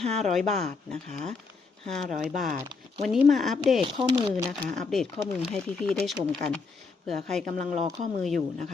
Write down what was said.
500 บาทนะคะ 500 บาท วันนี้มาอัปเดตข้อมือนะคะ อัปเดตข้อมือให้พี่ๆได้ชมกัน เผื่อใครกำลังรอข้อมืออยู่นะคะ